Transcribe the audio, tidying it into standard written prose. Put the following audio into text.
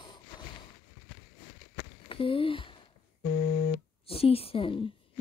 Okay. Season.